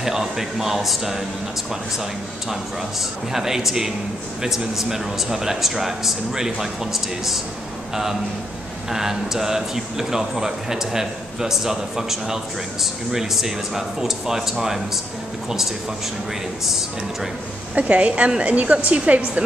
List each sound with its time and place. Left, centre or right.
0.0 s speech: centre
3.3 s a man's voice: centre
16.6 s speech: centre
17.7 s a woman's voice: right